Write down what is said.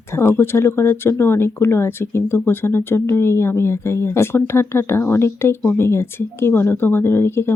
অগোছালো করার জন্য অনেকগুলো আছে, কিন্তু গোছানোর জন্য এই আমি একাই আছি। এখন ঠান্ডাটা অনেকটাই কমে গেছে। কি বলো, তোমাদের ওদিকে কেমন?